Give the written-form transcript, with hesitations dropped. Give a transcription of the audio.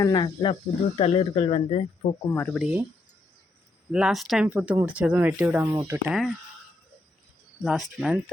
நல்லா புது தளிர்கள் வந்து பூக்கும் மறுபடியும். லாஸ்ட் டைம் பூத்து முடித்ததும் வெட்டி விடாமல் விட்டுட்டேன் லாஸ்ட் மந்த்.